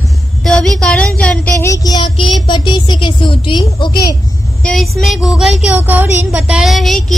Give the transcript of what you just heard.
तो अभी कारण जानते हैं कि आखिर पट्टी से कैसे उठी। ओके, तो इसमें गूगल के अकॉर्डिंग बता रहा है कि।